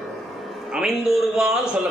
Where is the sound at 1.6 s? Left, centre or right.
Centre.